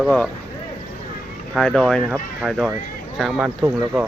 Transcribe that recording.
แล้วก็ พายดอยนะครับพายดอยช้างบ้านทุ่งแล้วก็